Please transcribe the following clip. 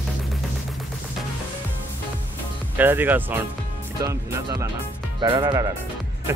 कैसा दिखा साउंड? एकदम भिला डाला ना।